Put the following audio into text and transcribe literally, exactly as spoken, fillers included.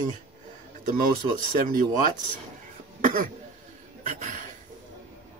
At the most about seventy watts.